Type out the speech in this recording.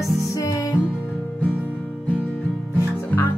The same. So I